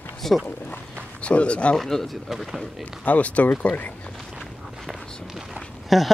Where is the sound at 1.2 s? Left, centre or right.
Left.